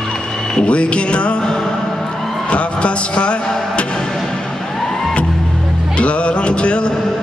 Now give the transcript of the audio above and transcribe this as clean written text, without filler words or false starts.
Waking up, 5:30, blood on pillow.